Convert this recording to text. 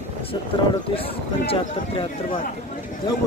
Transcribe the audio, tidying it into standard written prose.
70 38 75 73 72.